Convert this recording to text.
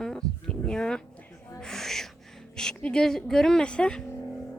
Ya. Üf, Işık bir göz görünmese.